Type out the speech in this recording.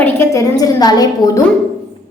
படிக்க தெரிஞ்சிருந்தாலே போதும்.